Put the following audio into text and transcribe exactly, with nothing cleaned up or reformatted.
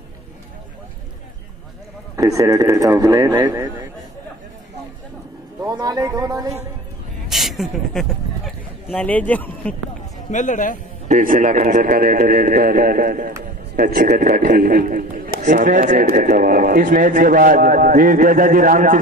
फिर से रेड करता हूँ बुलेट। दो नाले दो नाले ना ले जाओ। मैं लड़ा है। फिर से लाखन सर का रेड रेड पर अच्छी कद काठी शानदार रेड करता हुआ। इस मैच के बाद वीर तेजाजी राम।